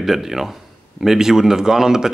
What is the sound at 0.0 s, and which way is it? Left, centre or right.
Speech, centre.